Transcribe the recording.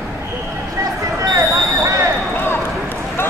Chest in there, not your head.